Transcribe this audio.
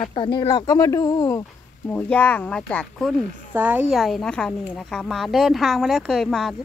ตอนนี้เราก็มาดูหมูย่างมาจากคุณสายใหญ่นะคะนี่นะคะ มาเดินทางมาแล้วเคยมา